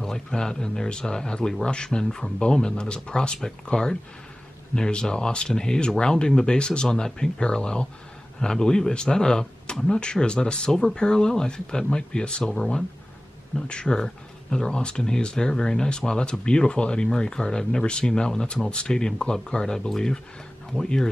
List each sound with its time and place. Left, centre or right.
0.0 s speech: centre
2.0 s speech: centre
2.3 s speech: left